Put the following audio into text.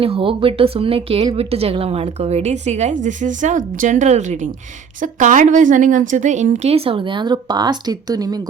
ನೀವು ಹೋಗ್ಬಿಟ್ಟು ಸುಮ್ಮನೆ ಕೇಳಿಬಿಟ್ಟು ಜಗಳ ಮಾಡ್ಕೋಬೇಡಿ. See guys, this is a general reading. So card wise ನನಗೆ ಅನ್ಸುತ್ತೆ, ಇನ್ ಕೇಸ್ ಅವ್ರದ್ದು ಏನಾದರೂ ಪಾಸ್ಟ್ ಇತ್ತು ನಿಮಗೆ.